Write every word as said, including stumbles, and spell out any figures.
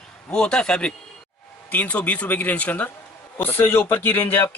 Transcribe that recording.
वो होता है फैब्रिक तीन सौ बीस रुपए की रेंज के अंदर। उससे जो ऊपर की रेंज है आपकी।